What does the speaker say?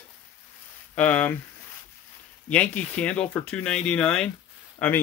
Yankee Candle for $2.99. I mean,